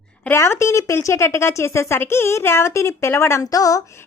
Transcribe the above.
రేవతిని పిలిచేటట్టుగా చేసేసరికి రేవతిని పిలవడంతో.